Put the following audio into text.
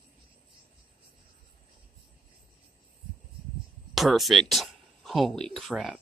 Perfect. Holy crap.